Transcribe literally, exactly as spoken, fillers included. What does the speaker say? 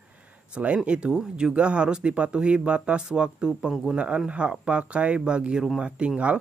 Selain itu, juga harus dipatuhi batas waktu penggunaan hak pakai bagi rumah tinggal.